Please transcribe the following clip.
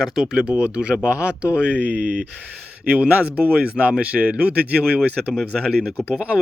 Картоплі було дуже багато, і у нас було, і з нами ще люди ділилися, то ми взагалі не купували.